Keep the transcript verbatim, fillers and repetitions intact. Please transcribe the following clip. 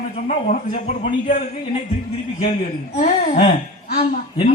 சொன்னா உனக்கு சப்போர்ட் பண்ணிட்டே இருக்கு, என்னை திருப்பி திருப்பி கேள்வி கேக்குது. ஆ, ஆ. ஆமா. என்ன?